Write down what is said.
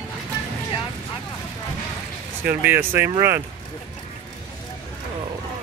It's going to be the same run. Oh.